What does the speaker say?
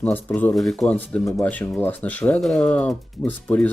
У нас прозоре віконце, де ми бачимо власне Шредера з порізаним.